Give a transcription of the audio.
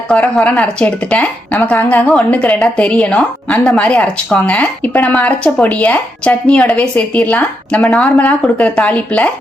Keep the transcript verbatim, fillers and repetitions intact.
கொர கொரன்னு அரைச்சி எடுத்துட்டேன். நமக்கு அங்கங்க ஒண்ணுக்கு ரெண்டா தெரியணும், அந்த மாதிரி அரைச்சுக்கோங்க. இப்போ நம்ம அரைச்ச பொடியை சட்னியோடவே சேர்த்திடலாம். நம்ம நார்மலா கொடுக்குற தாளிப்புல.